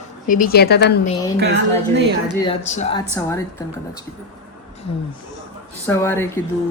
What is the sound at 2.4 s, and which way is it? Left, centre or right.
Speech, centre.